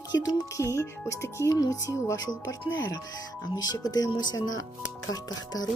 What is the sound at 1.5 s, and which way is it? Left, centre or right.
Speech, left.